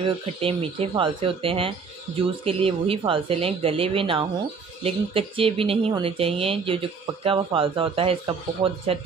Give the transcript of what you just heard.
खट्टे मीठे फालसे होते हैं। जूस के लिए वही फालसे लें, गले हुए ना हों लेकिन कच्चे भी नहीं होने चाहिए। जो जो पक्का हुआ फालसा होता है इसका बहुत अच्छा।